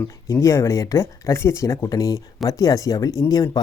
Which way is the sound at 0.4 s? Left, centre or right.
Left.